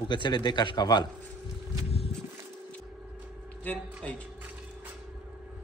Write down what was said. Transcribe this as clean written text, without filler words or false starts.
Bucățele de cașcaval. Gen aici.